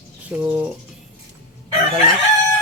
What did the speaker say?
So, tanggal na.